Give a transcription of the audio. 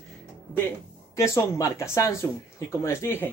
De que son marca Samsung. Y como les dije,